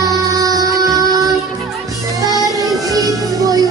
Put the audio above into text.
Бережіть свою.